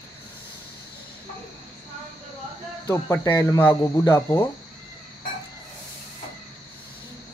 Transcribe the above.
तो पटेल में आगो बुढ़ापो।